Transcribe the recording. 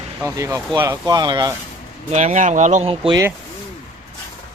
ต้องสีขอบครัวแล้วกว้างแล้วก็หน่วยงามก็ลงของปุ๋ย